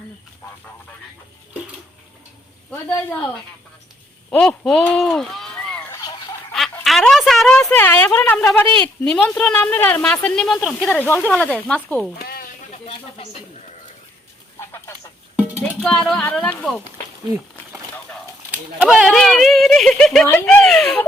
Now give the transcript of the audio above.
ওই দাও। ও হো, আরো আছে, আরো আছে। আয়া পড়েন আমরা বাড়িত নিমন্ত্রণ, আপনার আর মাছের নিমন্ত্রণ। কি তারে জলদি ভালো দেয় মাছ কো। দেখো, আরো আরো রাখবো। আবার রে রে রে।